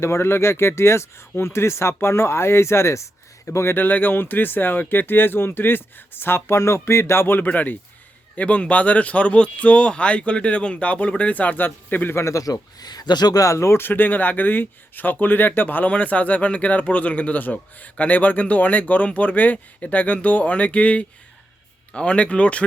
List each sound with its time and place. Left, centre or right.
0.0 s speech: left
3.8 s speech: left
12.1 s speech: left